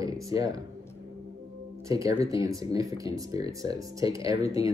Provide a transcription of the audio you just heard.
Yeah. Take everything insignificant, Spirit says. Take everything.